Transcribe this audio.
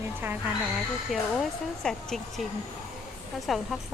ชายพานดอกไม้ธูปเทียนโอ้ยซื่อสัตย์จริงๆ พระสงฆ์ทัก